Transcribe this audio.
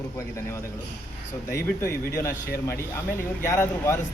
ಪೂರ್ವಕವಾಗಿ ಧನ್ಯವಾದಗಳು. ಸೊ ದಯವಿಟ್ಟು ಈ ವಿಡಿಯೋನ ಶೇರ್ ಮಾಡಿ. ಆಮೇಲೆ ಇವ್ರಿಗೆ ಯಾರಾದರೂ ವಾರಸ್.